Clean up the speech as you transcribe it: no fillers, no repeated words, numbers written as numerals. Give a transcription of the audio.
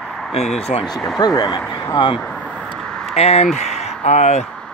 And as long as you can program it.